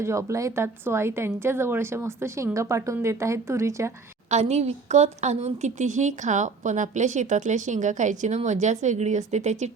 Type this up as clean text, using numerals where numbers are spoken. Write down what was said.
जॉबला येतात, सो आई त्यांच्याजवळ अशा मस्त शेंगा पाठवून देत आहेत तुरीच्या. आणि विकत आणून कितीही खा, पण आपल्या शेतातल्या शेंगा खायची ना मजाच वेगळी असते. त्याची.